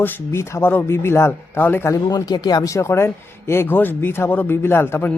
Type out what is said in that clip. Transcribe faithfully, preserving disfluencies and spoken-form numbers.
B Thapar ও বিবি লাল। তাহলে কালিবঙ্গান কে কে আবিষ্কার করেন? এ ঘোষ, বি থাপার ও বিবি লাল। তারপর।